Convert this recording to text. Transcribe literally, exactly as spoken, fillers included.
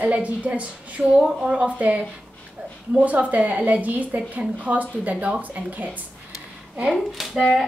Allergy test show all of the most of the allergies that can cause to the dogs and cats. And the